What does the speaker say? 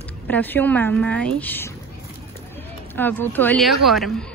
Pra filmar, mas... Ó, voltou ali agora.